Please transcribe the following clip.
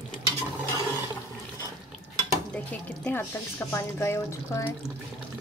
देखिए कितने हद तक इसका पानी ड्राई हो चुका है।